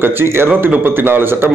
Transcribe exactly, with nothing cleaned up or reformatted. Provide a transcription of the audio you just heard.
கட்சி இருநூத்தி முப்பத்தி நாலு சட்டமன்ற.